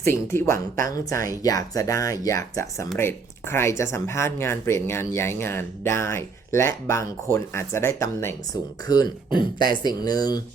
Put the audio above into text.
สิ่งที่หวังตั้งใจอยากจะได้อยากจะสำเร็จ ใครจะสัมภาษณ์งานเปลี่ยนงานย้ายงานได้ และบางคนอาจจะได้ตำแหน่งสูงขึ้น แต่สิ่งหนึ่ง